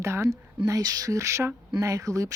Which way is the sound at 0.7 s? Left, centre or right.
Right.